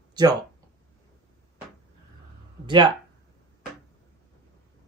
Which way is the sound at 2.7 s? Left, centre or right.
Centre.